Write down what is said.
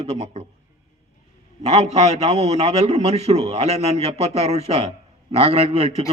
ಮಕ್ಕಳು. ನಾವೆಲ್ಲರೂ ಮನುಷ್ಯರು. ಅಲ್ಲೇ ನನಗೆ 76 ವರ್ಷ, ನಾಗರಾಜ್ ಹೆಚ್ಚು.